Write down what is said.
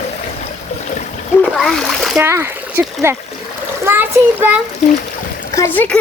Ah, çıktı. Martı ben. Kazık.